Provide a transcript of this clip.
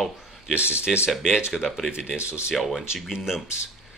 de Assistência Médica da Previdência Social, o antigo INAMPS.